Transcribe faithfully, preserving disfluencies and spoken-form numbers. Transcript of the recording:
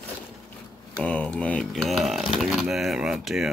Oh my God, look at that right there.